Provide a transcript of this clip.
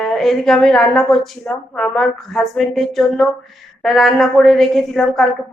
এদিকে আমি রান্না করছিলাম, আমার হাজব্যান্ডের জন্য রান্না করে রেখেছিলাম কালকে।